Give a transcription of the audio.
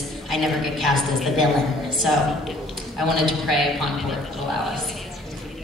I never get cast as the villain. So I wanted to prey upon poor little Alice.